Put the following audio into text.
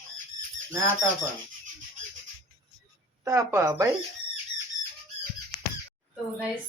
ના તપ તપ ભાઈ. તો ગાઈસ.